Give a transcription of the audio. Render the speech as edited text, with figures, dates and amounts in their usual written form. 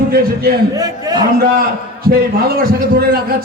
এসেছেন। আমরা সেই ভালোবাসাকে ধরে রাখার।